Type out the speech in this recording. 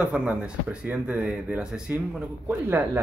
Fernández, presidente de la CECIM. Bueno, ¿cuál es la